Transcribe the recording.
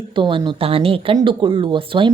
ಅಸ್ತಿತ್ವವನ್ನು ತಾನೇ ಕಂಡುಕೊಳ್ಳುವ ಸ್ವಯಂ.